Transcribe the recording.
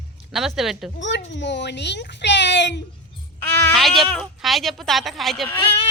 నమస్తే పెట్టు. Good morning friend. Hi చెప్పు, హాయ్ చెప్పు తాతకు, హాయ్ చెప్పు.